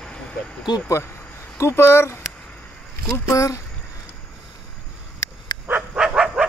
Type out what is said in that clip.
Cooper. Cooper. Cooper.